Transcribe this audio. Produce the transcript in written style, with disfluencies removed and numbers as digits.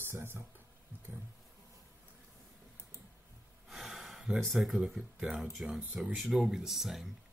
Setup. Okay. Let's take a look at Dow Jones. So we should all be the same.